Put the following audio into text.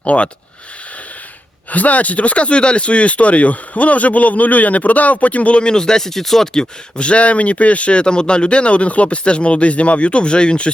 От. Значить, розказую далі свою історію. Воно вже було в нулю, я не продав, потім було мінус 10%. Вже мені пише там одна людина, один хлопець теж молодий знімав YouTube, вже він щось.